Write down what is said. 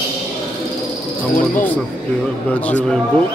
هما Badge Rainbow.